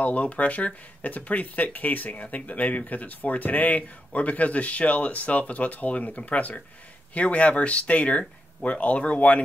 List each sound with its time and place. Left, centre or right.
0.0 s speech: left